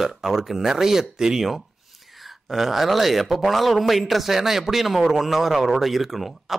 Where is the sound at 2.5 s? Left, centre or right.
Centre.